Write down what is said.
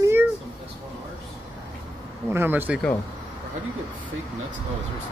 Here? Some S1Rs. I wonder how much they cost. How do you get fake nuts? Oh, is there